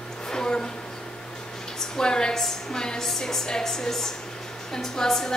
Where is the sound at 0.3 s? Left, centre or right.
Centre.